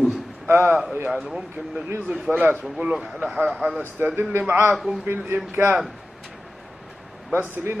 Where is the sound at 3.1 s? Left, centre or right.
Centre.